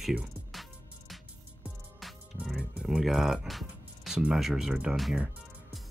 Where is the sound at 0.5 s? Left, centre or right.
Centre.